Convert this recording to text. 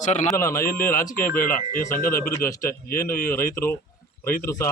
Sir. ಇಲ್ಲಿ ರಾಜಕೀಯ ಬೇಡ, ಈ ಸಂಘದ ಅಭಿವೃದ್ಧಿ ಅಷ್ಟೇ. ಏನು ಈ ರೈತರು ಸಹ.